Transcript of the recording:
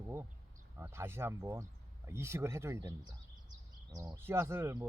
다시 한번 이식을 해줘야 됩니다. 씨앗을 뭐.